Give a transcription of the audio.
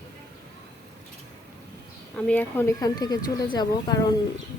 আমি এখন এখান থেকে চলে যাব, কারণ